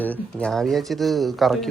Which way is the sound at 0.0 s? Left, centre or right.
Centre.